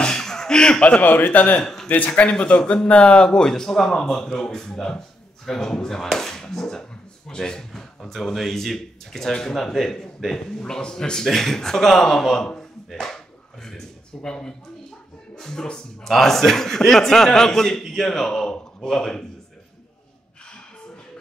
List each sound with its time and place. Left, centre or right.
0.0 s a sound: centre
1.0 s a man's voice: left
1.9 s speech: left
3.3 s speech: centre
12.4 s a sound: left
13.0 s speech: centre